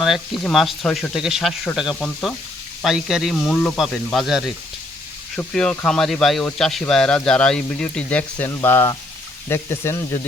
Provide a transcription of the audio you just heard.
1 KG মাছ 600 থেকে 700 টাকা পর্যন্ত পাইকারি মূল্য পাবেন বাজার রেট। সুপ্রিয় খামারি ভাই ও চাষি ভাইয়েরা, যারা এই ভিডিওটি দেখছেন বা দেখতেছেন, যদি